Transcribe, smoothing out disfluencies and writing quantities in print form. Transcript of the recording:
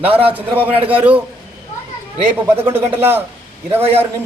నారా చంద్రబాబు నాయుడు గారు రేపు 11:26.